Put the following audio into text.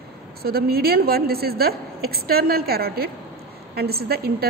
So the medial one, this is the external carotid and this is the internal.